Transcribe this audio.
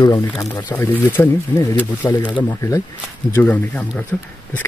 जोगाउने काम गर्छ। अहिले यो छ नि हैन, यो भुत्लाले गर्दा मकैलाई जोगाउने काम गर्छ।